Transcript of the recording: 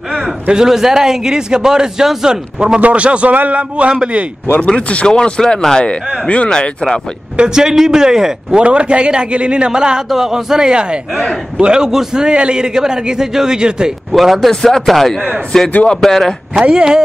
Ra-iisul wasaaraha Ingiriiska Boris Johnson. War ma doorashada Somaliland buu u hambaliyey? War Britishka waanu is leenahaye, miyuuna ictiraafay? Edshay dhiibidayhe. War warka iga dhex gelinina, malaha hadda waa aqoonsanayaahe. Wuxuu guursadayaa la yidhi gabarh Hargeysa joogi jirtay. War hadday saa tahay, seedi waa beere. Hayehe.